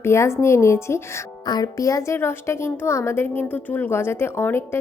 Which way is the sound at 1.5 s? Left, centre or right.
Left.